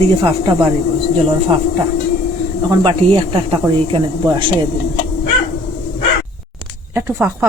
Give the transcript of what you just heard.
এদিকে ফাফটা বাড়িব, জলের ফাফটা। এখন বাটি একটা একটা করে এখানে বসাইয়া দিন। একটু ফাঁক।